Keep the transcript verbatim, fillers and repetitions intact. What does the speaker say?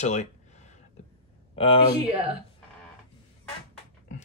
Um, Yeah.